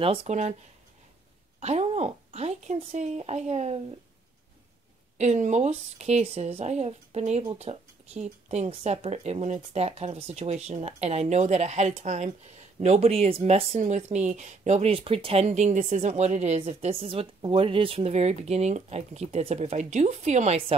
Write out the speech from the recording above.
else going on. I don't know. I can say I have, in most cases, I have been able to keep things separate when it's that kind of a situation. And I know that ahead of time, nobody is messing with me. Nobody is pretending this isn't what it is. If this is what it is from the very beginning, I can keep that separate. If I do feel myself